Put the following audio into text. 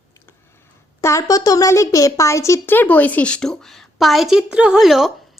তারপর তোমরা লিখবে পাইচিত্রের বৈশিষ্ট্য। পাইচিত্র হলো